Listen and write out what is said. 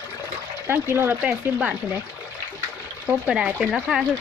ตั้งกิโลละ 80 บาทพุ้นเด้ กบก็ได้เป็นราคาคือ